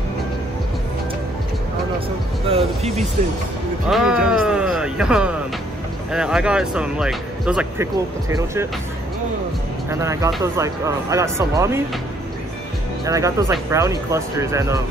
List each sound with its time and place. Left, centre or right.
2.4 s speech: centre
3.9 s speech: centre
9.8 s speech: centre
13.0 s speech: centre